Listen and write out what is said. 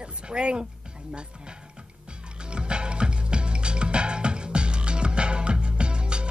Spring. I must have it.